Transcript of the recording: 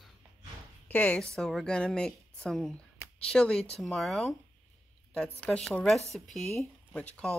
Okay, so we're gonna make some chili tomorrow. That special recipe, which calls